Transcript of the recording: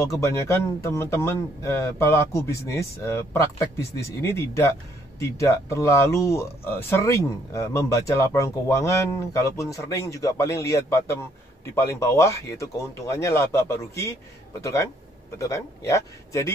Kebanyakan teman-teman pelaku bisnis, praktek bisnis ini tidak terlalu sering membaca laporan keuangan. Kalaupun sering juga paling lihat bottom di paling bawah, yaitu keuntungannya, laba apa rugi, betul kan? Betul kan? Ya. Jadi